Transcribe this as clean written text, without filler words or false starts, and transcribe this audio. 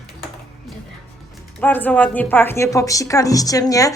Dobra. Bardzo ładnie pachnie, popsikaliście mnie.